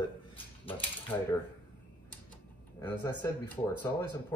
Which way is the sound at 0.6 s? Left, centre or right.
Centre.